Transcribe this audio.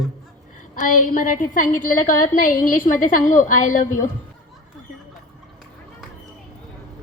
आई, मराठीत सांगितलेलं कळत नाही, इंग्लिशमध्ये सांगू? I love you.